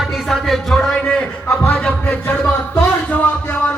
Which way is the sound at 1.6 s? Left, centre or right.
Left.